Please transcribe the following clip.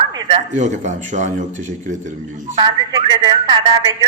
Mıydı? Yok efendim, şu an yok. Teşekkür ederim bilgi için. Ben teşekkür ederim Serdar Bey.